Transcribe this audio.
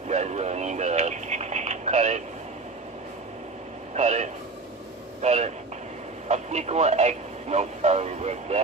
You guys really need to cut it. Cut it. Cut it. A sneak one X. Nope, I already read that.